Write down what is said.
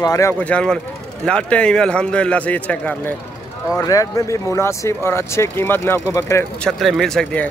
आ रहे हैं आपको जानवर लाटे ही अल्हम्दुलिल्लाह से, ये चेक कर लें। और रेट में भी मुनासिब और अच्छे कीमत में आपको बकरे छतरे मिल सकते हैं।